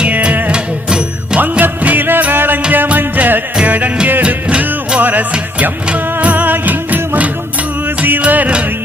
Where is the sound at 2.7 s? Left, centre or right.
Right.